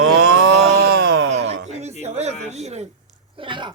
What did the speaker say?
กินมีเสี่ยวเอ้ยเสี่ยวอี้เลยใช่ไหมล่ะ